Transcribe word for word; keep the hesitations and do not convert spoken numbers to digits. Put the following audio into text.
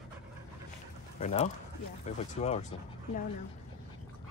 Right now? Yeah. We have like two hours though. No, no.